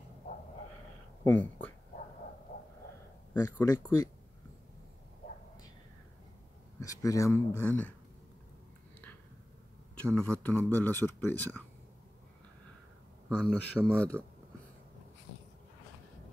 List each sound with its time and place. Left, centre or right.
1.2 s speech: centre
3.3 s speech: centre
6.8 s speech: centre
10.1 s speech: centre
13.4 s speech: centre